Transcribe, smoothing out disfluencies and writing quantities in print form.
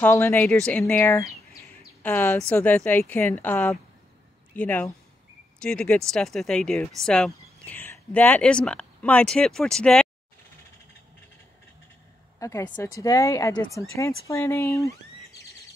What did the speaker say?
Pollinators in there so that they can, you know, do the good stuff that they do. So that is my tip for today. Okay, so today I did some transplanting.